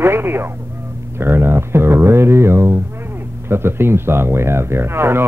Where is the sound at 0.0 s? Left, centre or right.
Right.